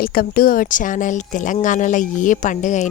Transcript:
Welcome to our channel. తెలంగాణలో ఏ పండుగ అయినా.